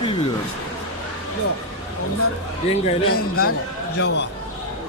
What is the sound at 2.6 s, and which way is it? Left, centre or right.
Speech, centre.